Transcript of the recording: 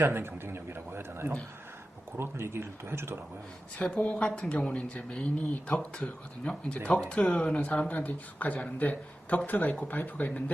않는 경쟁력이라고 해야 되나요? 네. 뭐 그런 얘기를 또 해주더라고요. 세보 같은 경우는 이제 메인이 덕트거든요. 이제 네네. 덕트는 사람들한테 익숙하지 않은데 덕트가 있고 파이프가 있는데.